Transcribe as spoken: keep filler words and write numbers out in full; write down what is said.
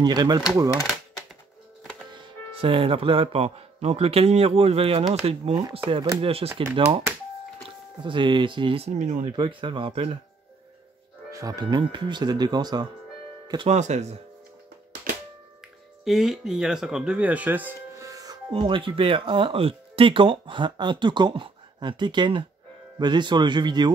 Finirait mal pour eux, hein. Ça leur plairait pas. Donc le Calimero et le Valeriano, c'est bon, c'est la bonne V H S qui est dedans. Ça, c'est les dessins animés en époque, ça, je me rappelle. Je me rappelle même plus, ça date de quand ça? quatre-vingt-seize. Et il reste encore deux V H S. On récupère un euh, Tekken, un Tekken, un Tekken, basé sur le jeu vidéo.